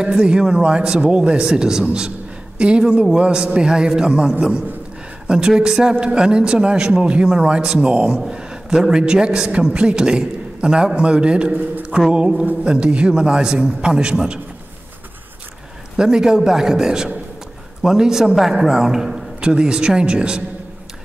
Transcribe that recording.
The human rights of all their citizens, even the worst behaved among them, and to accept an international human rights norm that rejects completely an outmoded, cruel, and dehumanizing punishment. Let me go back a bit. One needs some background to these changes.